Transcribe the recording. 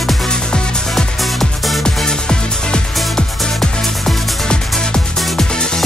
(no speech)